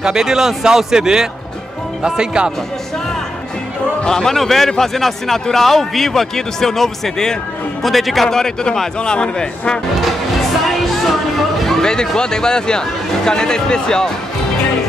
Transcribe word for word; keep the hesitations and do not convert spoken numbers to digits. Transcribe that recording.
Acabei de lançar o C D, tá sem capa. Olha lá, Mano Velho fazendo a assinatura ao vivo aqui do seu novo C D, com dedicatória e tudo mais. Vamos lá, Mano Velho. De vez em quando tem que fazer assim, ó. Caneta especial.